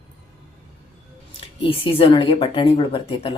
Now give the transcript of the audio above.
ಈ ಸೀಸನ್ ಒಳಗೆ ಬಟಾಣಿಗಳು ಬರ್ತೈತಲ್ಲ.